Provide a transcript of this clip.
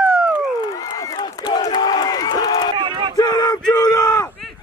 Get him, Judah!